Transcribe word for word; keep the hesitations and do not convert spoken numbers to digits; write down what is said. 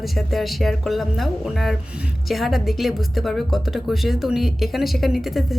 সাথে আর শেয়ার করলাম না। ওনার চেহারাটা দেখলে বুঝতে পারবে কতটা খুশি হয়েছে। তো উনি এখানে সেখানে নিতে।